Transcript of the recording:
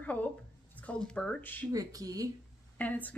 Hope. It's called Birch. Ricky. And it's